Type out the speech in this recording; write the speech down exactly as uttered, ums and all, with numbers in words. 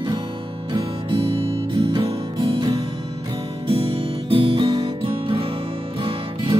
(no speech)